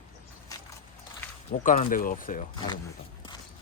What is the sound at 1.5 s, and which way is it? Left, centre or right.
Speech, left.